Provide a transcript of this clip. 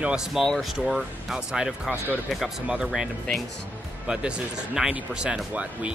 A smaller store outside of Costco to pick up some other random things, but this is 90% of what we